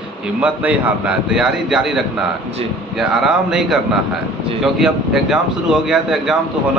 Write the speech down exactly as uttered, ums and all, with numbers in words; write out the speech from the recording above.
हिम्मत नहीं हारना है, तैयारी जारी रखना है जी, या आराम नहीं करना है, क्योंकि अब एग्जाम शुरू हो गया है तो एग्जाम तो होना।